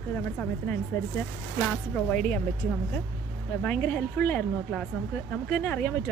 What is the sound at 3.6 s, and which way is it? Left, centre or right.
Speech, centre.